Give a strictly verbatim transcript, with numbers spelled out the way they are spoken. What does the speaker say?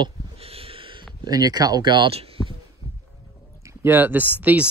In your cattle guard. Yeah, this these.